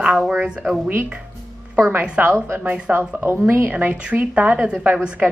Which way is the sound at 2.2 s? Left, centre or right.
Right.